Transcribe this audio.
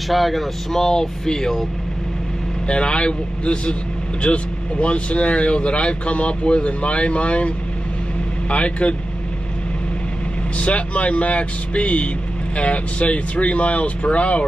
Hogging a small field, and this is just one scenario that I've come up with in my mind. I could set my max speed at say 3 miles per hour.